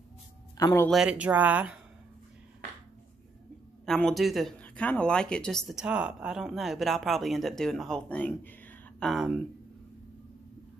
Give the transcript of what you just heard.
I'm going to let it dry. I'm going to do the, I kind of like it just the top. I don't know, but I'll probably end up doing the whole thing.